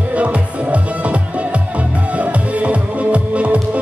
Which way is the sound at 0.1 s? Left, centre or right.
Right.